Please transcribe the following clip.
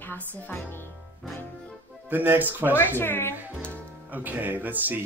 Pacify me, finally. The next question. Your turn. Okay, let's see.